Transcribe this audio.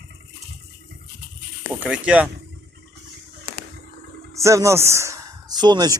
Покриття. Це в нас сонечко.